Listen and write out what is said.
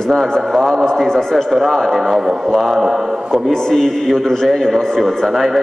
Znak zahvalnosti za sve što rade na ovom planu, komisiji i udruženju nosioca najveće.